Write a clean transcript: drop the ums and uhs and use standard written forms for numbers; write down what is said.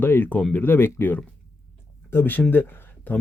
Da ilk 11'de bekliyorum. Tabii şimdi.